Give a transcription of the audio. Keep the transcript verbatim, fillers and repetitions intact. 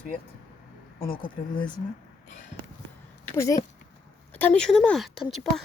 Світ. А ну-ка приблизно. Подожди. Там нічого нема, там типа.